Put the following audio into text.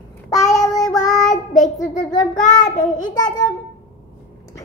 Bye everyone. Make sure to subscribe and hit that.